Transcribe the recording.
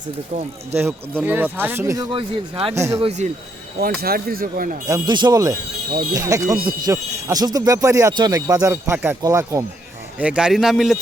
কম। যাই হোক, ধন্যবাদ। আসলে 350 কইছিল, 350 কইছিল, ওয়ান 350 কয় না। এখন 200 বলে। এখন 200। আসলে তো ব্যাপারই আছে অনেক, বাজার ফাঁকা, কলা কম, গাড়ি না মিললে।